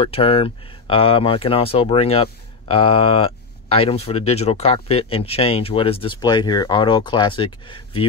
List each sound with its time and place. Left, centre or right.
0.0 s speech: centre